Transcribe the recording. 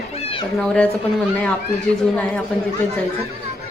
तर नवऱ्याचं पण म्हणणं आहे, आपलं जे जुनं आहे आपण तिथेच जायचं.